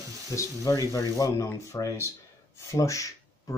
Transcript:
This very, very well-known phrase, flush,